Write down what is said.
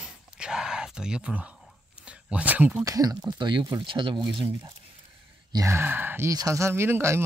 자, 또 옆으로 원장 복귀해놓고 또 옆으로 찾아보겠습니다. 이야, 이 산사람 이런 거 아니면.